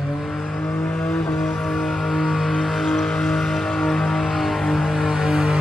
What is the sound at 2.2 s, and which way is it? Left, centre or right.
Vehicle, centre.